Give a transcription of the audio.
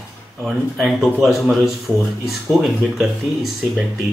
and topoisomerase 4, इसको inhibit करती है। इससे बैक्टीरिया।